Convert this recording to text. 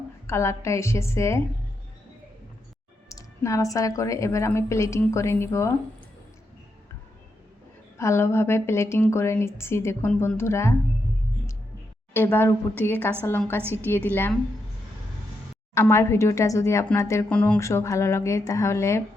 কালারটা এসেছে। নাড়াচাড়া করে এবার আমি প্লেটিং করে নিব। ভালোভাবে প্লেটিং করে নিচ্ছি দেখুন বন্ধুরা। এবার উপর থেকে কাঁচা লঙ্কা ছিটিয়ে দিলাম। আমার ভিডিওটা যদি আপনাদের কোনো অংশ ভালো লাগে তাহলে।